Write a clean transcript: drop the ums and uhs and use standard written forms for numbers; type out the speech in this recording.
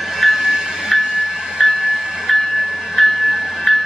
(no speech)